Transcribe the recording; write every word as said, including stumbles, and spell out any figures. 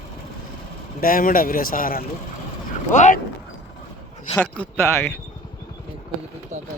ڈائمنڈ آ ویرے سارا آلو۔ اوئے آ کتا آ گیا۔ دیکھو جی کتا۔